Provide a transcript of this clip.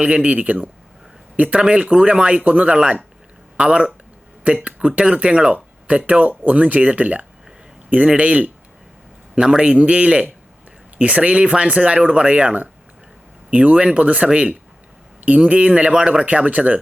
നൽകേണ്ടിയിരിക്കുന്നു. ഇത്രമേൽ ക്രൂരമായി കൊന്നുതള്ളാൻ അവർ കുറ്റകൃത്യങ്ങളോ തെറ്റോ ഒന്നും ചെയ്തിട്ടില്ല. ഇതിനിടയിൽ നമ്മുടെ ഇന്ത്യയിലെ ഇസ്രയേലി ഫാൻസുകാരോട് പറയുകയാണ്, UN പൊതുസഭയിൽ ഇന്ത്യയും നിലപാട് പ്രഖ്യാപിച്ചത്.